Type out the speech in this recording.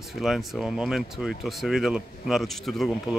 Svilajnca u ovom momentu i to se videlo naročito u drugom poluvremenu.